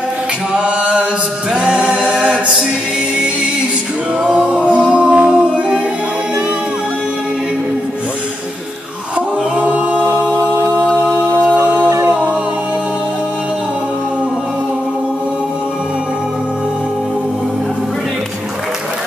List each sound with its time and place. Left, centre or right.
0.6 s mantra: right
1.5 s a capella: centre
4.2 s music: centre
9.6 s a capella: right